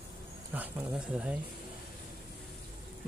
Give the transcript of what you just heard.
Rồi mọi người có thể thấy.